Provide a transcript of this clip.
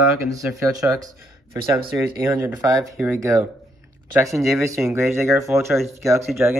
And this is our field trucks for Sam Series 805. Here we go. Jackson Davis doing Gravedigger, Full Charge Galaxy Dragon.